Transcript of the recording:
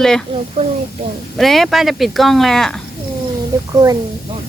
เลย หนูพูดไม่เป็น เน่ป้าจะปิดกล้องแล้ว นี่ทุกคน